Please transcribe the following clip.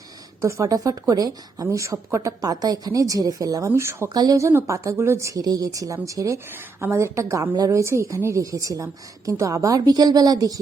তো ফটাফট করে আমি সবকটা পাতা এখানে ঝেড়ে ফেললাম। আমি সকালেও যেন পাতাগুলো ঝেড়ে গেছিলাম, ঝেড়ে আমাদের একটা গামলা রয়েছে এখানে রেখেছিলাম, কিন্তু আবার বিকেলবেলা দেখি।